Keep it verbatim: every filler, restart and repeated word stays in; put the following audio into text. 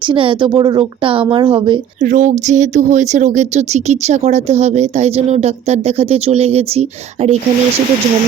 না এত বড় রোগটা আমার হবে। রোগ যেহেতু হয়েছে, রোগের তো চিকিৎসা করাতে হবে, তাই জন্য ডাক্তার দেখাতে চলে গেছি। আর এখানে এসে তো ঝম।